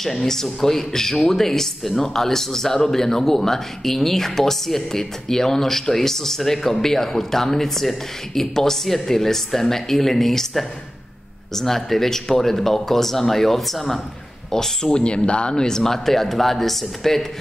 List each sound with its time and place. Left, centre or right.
0.0 s a man's voice: centre
11.5 s a man's voice: centre
14.5 s speech: centre; by 15.5 s left
15.5 s a man's voice: centre